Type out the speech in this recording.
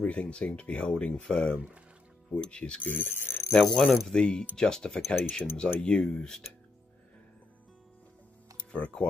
Everything seemed to be holding firm, which is good. Now, one of the justifications I used for